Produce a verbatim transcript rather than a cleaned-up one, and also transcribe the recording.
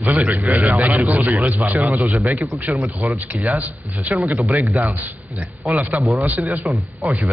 Ζεμπέκικο, ξέρουμε το ζεμπέκικο, ξέρουμε το χορό της κοιλιάς, ξέρουμε και το break dance. Ναι. Όλα αυτά μπορούν να συνδυαστούν; Όχι.